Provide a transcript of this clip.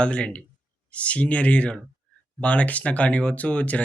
కాదులేండి, సీనియర్ హీరోలు బాలకృష్ణ కానివ్వచ్చు,